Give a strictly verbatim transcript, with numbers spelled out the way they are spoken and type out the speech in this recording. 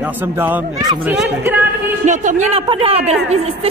Já jsem Dan, jak se jmenuješ ty? No to mě napadá, byl jste.